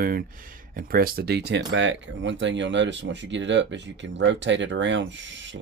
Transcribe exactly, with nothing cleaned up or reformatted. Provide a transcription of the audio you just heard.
And press the detent back. And one thing you'll notice once you get it up is you can rotate it around.